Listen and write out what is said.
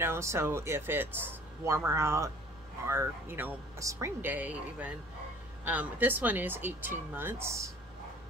So if it's warmer out or, you know, a spring day even. This one is 18 months.